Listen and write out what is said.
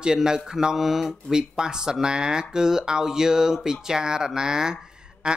ជានៅក្នុងវិបស្សនា គឺឲ្យយើងពិចារណា។